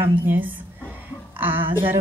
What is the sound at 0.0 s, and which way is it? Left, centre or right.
A woman's voice, right.